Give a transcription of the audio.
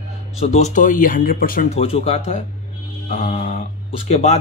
सो दोस्तों ये 100% हो चुका था। उसके बाद।